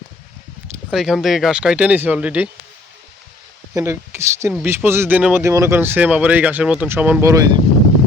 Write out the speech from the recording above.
আর এখান থেকে ঘাস কাইটে নিছি অলরেডি, কিন্তু কিছুদিন 20-25 দিনের মধ্যে মনে করেন সেম আবার এই ঘাসের মতন সমান বড় হয়ে যাবে।